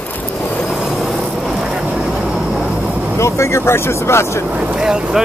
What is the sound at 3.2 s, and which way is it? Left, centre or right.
Speech, left.